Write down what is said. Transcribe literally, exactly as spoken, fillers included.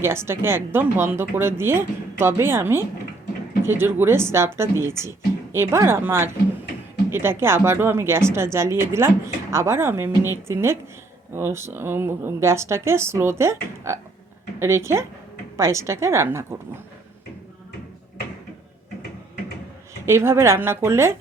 গ্যাসটাকে একদম বন্ধ করে দিয়ে তবেই আমি খেজুর গুড়ের সিরাপটা দিয়েছি। এবার আমার এটাকে আবারও আমি গ্যাসটা জ্বালিয়ে দিলাম। আবারও আমি মিনিট তিনেক গ্যাসটাকে স্লোতে রেখে পায়েসটাকে রান্না করব। এইভাবে রান্না করলে।